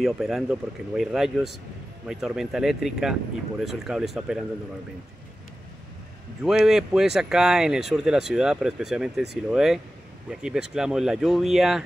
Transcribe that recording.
Operando porque no hay rayos, no hay tormenta eléctrica y por eso el cable está operando normalmente. Llueve pues acá en el sur de la ciudad, pero especialmente en Siloé, y aquí mezclamos la lluvia